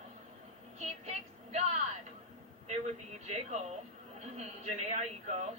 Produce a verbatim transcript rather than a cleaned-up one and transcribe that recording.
He picks God. It would be J. Cole, Mm-hmm. Jhené Aiko.